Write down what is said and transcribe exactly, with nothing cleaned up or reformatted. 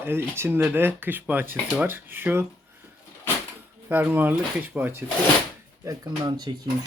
E, içinde de kış bahçesi var. Şu fermuarlı kış bahçesi. Yakından çekeyim.